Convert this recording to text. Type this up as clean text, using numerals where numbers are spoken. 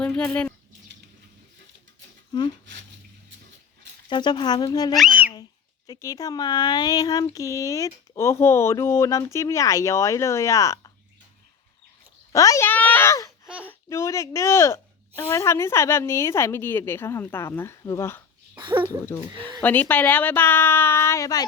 พื่อนๆเล่น หืม เจ้าจะพาเพื่อนๆเล่นอะไร จะกรีดทำไม ห้ามกรีดโอ้โห ดูน้ำจิ้มใหญ่ย้อยเลยอะ่ะ เอ้ยอย่า ดูเด็กดื้อทำไมทำนิสัยแบบนี้นิสัยไม่ดีเด็กๆห้ามทำตามนะ รู้ป่ะ ดูดูวันนี้ไปแล้ว บ๊ายบายบ๊ายบาย。